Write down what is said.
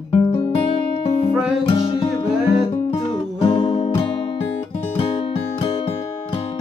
Friendship at the end.